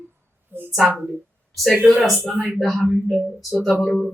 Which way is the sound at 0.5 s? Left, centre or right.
Right.